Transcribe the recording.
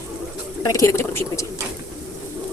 আমি খেয়ে দেখবো যে কতটুকু সিদ্ধ হয়েছে।